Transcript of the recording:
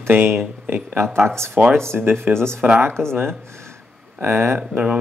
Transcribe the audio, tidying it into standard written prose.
Tem ataques fortes e defesas fracas, né?